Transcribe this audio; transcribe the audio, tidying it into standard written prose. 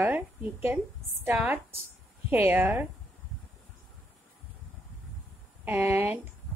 You can start here and